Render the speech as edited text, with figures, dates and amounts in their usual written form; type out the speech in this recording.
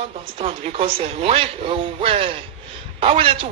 Understand because when I went to.